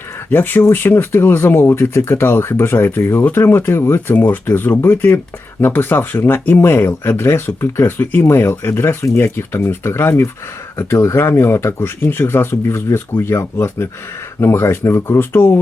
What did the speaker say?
Якщо ви ще не встигли замовити цей каталог і бажаєте його отримати, ви це можете зробити, написавши на імейл адресу, підкреслю, імейл адресу, ніяких там інстаграмів, телеграмів, а також інших засобів зв'язку я, власне, намагаюсь не використовувати.